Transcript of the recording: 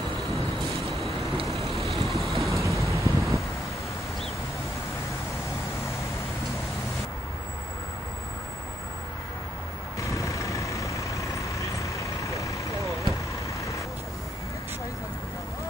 (no speech)